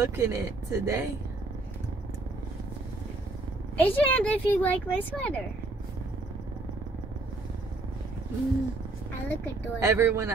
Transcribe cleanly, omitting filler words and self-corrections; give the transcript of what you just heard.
Looking it today. Raise your hand if you like my sweater. I look adorable. Everyone.